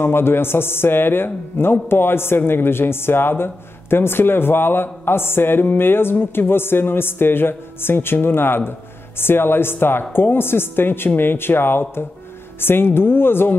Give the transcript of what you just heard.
É uma doença séria, não pode ser negligenciada, temos que levá-la a sério mesmo que você não esteja sentindo nada. Se ela está consistentemente alta, se em duas ou